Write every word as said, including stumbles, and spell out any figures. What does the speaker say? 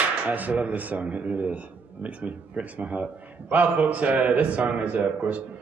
I love this song, it really is. It makes me, breaks my heart. Well, folks, uh, this song is, uh, of course,